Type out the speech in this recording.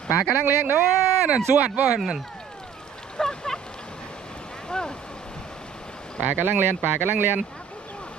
ปลากำลังแรงเนาะนั่นสวดบ่นั่น ปลากำลังแลนปลากำลังแลน